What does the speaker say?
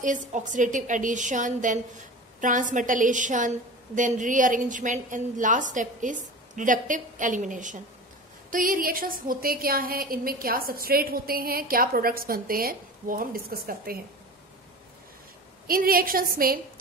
Is oxidative addition, then transmetallation, then rearrangement and last step is reductive elimination. तो ये reactions होते क्या हैं, इनमें क्या सबस्ट्रेट होते हैं, क्या प्रोडक्ट्स बनते हैं, वो हम डिस्कस करते हैं। इन रिएक्शंस में।